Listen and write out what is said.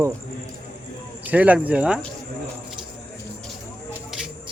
সেই লাগছে না?